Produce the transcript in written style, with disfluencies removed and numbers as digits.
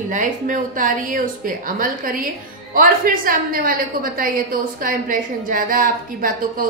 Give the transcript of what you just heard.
Life में उतारिए, उस पर अमल करिए और फिर सामने वाले को बताइए, तो उसका इंप्रेशन ज्यादा आपकी बातों का।